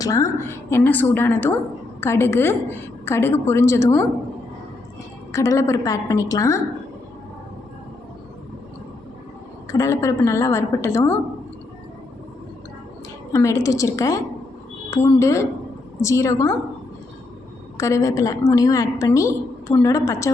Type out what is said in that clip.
எண்ணெய் சூடானதும் கடுகு பொரிஞ்சதும் கடலைப்பருப்பு ஆட் பண்ணிக்கலாம். கடலைப்பருப்பு நல்லா வறுப்பட்டதும் நம்ம எடுத்து வச்சுருக்க பூண்டு, ஜீரகம், கருவேப்பிலை மூணையும் ஆட் பண்ணி பூண்டோட பச்சை